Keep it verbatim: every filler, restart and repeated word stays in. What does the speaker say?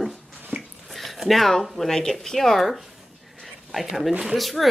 Now, when I get P R, I come into this room.